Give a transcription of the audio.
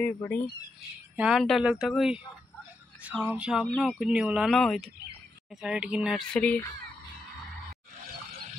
बड़ी यहाँ डर लगता कोई सांप शाप ना हो, कोई न्योला ना हो। इधर साइड की नर्सरी।